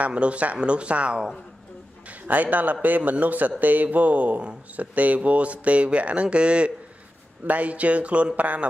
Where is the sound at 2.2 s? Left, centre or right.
Right.